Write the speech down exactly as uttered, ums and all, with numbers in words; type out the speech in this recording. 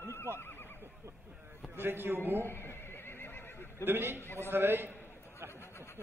On y croit. Jackie au bout. Dominique, on se réveille.